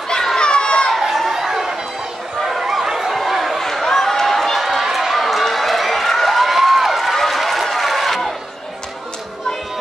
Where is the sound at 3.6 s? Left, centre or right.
Centre.